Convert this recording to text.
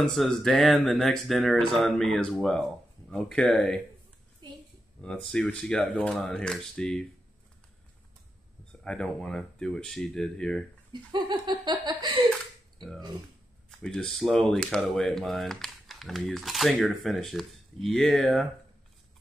Says, Dan, the next dinner is on me as well. Okay. Thank you. Let's see what you got going on here, Steve. I don't want to do what she did here. So we just slowly cut away at mine, and we use the finger to finish it. Yeah.